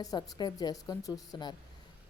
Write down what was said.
Subscribe చేసుకొని చూస్తున్నారు.